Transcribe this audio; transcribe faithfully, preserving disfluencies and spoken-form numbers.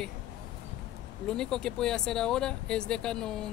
Lo único que puede hacer ahora es dejar un